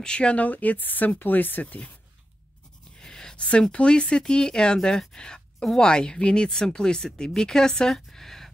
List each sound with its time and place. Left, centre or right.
0.0 s speech: left
0.5 s speech: left
3.0 s a sound: centre
3.3 s speech: left; by 8.5 s centre